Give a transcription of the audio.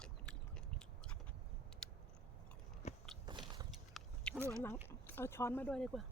หลังเอาช้อนมาด้วยดีกว่า